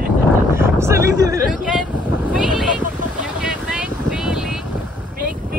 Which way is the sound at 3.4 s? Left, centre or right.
Centre.